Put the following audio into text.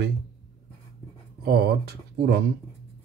Odd পূরণ।